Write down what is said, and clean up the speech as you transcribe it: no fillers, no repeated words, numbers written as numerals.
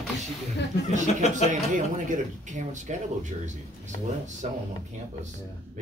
And she kept saying, hey, I want to get a Cameron Skattebo jersey. I said, well, they don't sell them on campus. Yeah.